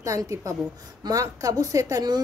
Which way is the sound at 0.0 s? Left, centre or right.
Right.